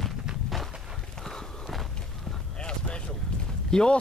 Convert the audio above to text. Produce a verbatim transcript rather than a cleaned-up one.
Our special. Your